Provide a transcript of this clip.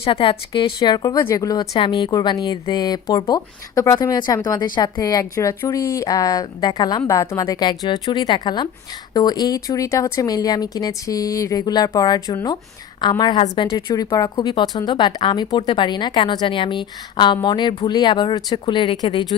সাথে আজকে শেয়ার করব যেগুলো হচ্ছে আমি এই কোরবানি ঈদে পরবো। তো প্রথমে হচ্ছে আমি তোমাদের সাথে একজোড়া চুড়ি দেখালাম বা তোমাদেরকে একজোড়া চুড়ি দেখালাম। তো এই চুড়িটা হচ্ছে মেনলি আমি কিনেছি রেগুলার পরার জন্য। আমার হাজব্যান্ডের চুড়ি পরা খুবই পছন্দ, বাট আমি পরতে পারি না, কেন জানি আমি মনের ভুলেই আবার হচ্ছে খুলে রেখে দিই।